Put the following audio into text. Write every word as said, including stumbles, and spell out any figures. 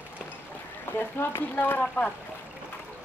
De noapte la ora patru.